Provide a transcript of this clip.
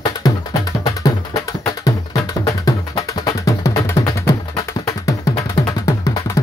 (no speech)